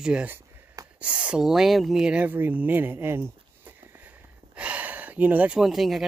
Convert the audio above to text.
Just slammed me at every minute. And, you know, that's one thing I got.